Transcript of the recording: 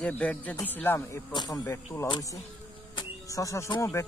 যে বেড যে দিছিলাম, এই প্রথম বেড তোলা হয়েছে। শশার সময় বেড।